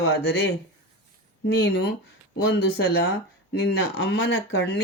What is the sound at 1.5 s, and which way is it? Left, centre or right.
Speech, left.